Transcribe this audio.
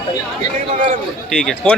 ठीक है, फोन.